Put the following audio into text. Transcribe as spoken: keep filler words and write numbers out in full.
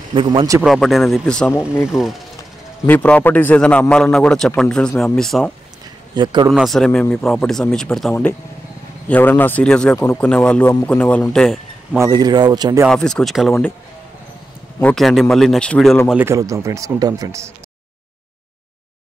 మీకు మంచి ప్రాపర్టీ అనేది ఇప్పిస్తాము. మీకు మీ ప్రాపర్టీస్ ఏదైనా అమ్మాలన్నా కూడా చెప్పండి ఫ్రెండ్స్, మేము అమ్మిస్తాం. ఎక్కడున్నా సరే మేము మీ ప్రాపర్టీస్ అమ్మించి పెడతామండి. ఎవరైనా సీరియస్గా కొనుక్కునే వాళ్ళు, అమ్ముకునే వాళ్ళు ఉంటే మా దగ్గరికి రావచ్చండి, ఆఫీస్కి వచ్చి కలవండి. ఓకే అండి, మళ్ళీ నెక్స్ట్ వీడియోలో మళ్ళీ కలుద్దాం ఫ్రెండ్స్. ఉంటాను ఫ్రెండ్స్.